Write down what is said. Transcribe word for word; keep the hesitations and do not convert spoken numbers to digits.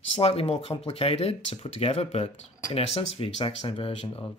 Slightly more complicated to put together, but in essence, the exact same version of